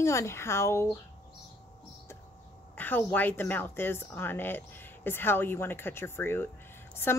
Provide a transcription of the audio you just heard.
On how wide the mouth is on it is how you want to cut your fruit. Some